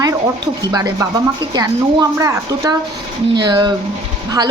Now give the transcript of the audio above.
মায়ের অর্থ কী, মানে বাবা মাকে কেন আমরা এতটা ভালো।